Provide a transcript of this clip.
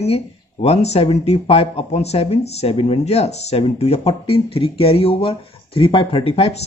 175 upon 7, 7 1 जा 7 2 जा 14, 3 carry over, 3 5 35।